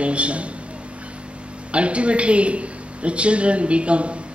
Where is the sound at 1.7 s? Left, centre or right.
Right.